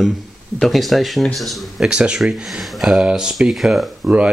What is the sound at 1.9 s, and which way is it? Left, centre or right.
Speech, centre.